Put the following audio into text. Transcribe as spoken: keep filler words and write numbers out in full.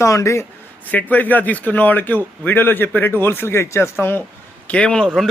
అండి. సెట్ వైజ్గా తీసుకున్న వాళ్ళకి వీడియోలో చెప్పే రేటు హోల్సేల్గా ఇచ్చేస్తాము. కేవలం రెండు.